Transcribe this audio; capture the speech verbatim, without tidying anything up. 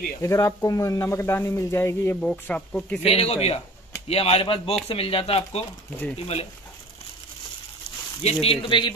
इधर आपको नमकदानी मिल जाएगी। ये बॉक्स आपको किस ये देखो भैया, ये हमारे पास बॉक्स मिल जाता है आपको जी। ये तीन रुपए की।